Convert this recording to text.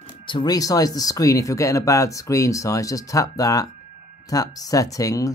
To resize the screen, if you're getting a bad screen size, just tap that, tap settings.